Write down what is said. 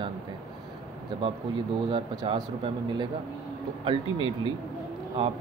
जानते हैं। जब आपको ये 2050 रुपये में मिलेगा तो अल्टीमेटली आप।